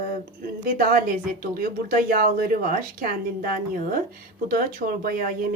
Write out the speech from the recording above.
Ve daha lezzetli oluyor. Burada yağları var. Kendinden yağı. Bu da çorbaya, yemeğe.